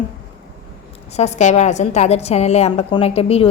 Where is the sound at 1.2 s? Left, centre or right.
Left.